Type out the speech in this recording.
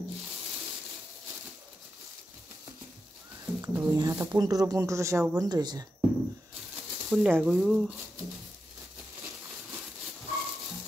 यहाँ त पुन्टुरो पुन्टुरो स्याउ पनि रहेछ। कसले ल्याएको यो?